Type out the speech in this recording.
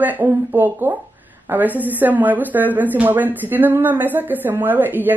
Un poco. A veces sí se mueve, ustedes ven si mueven, si tienen una mesa que se mueve y llega.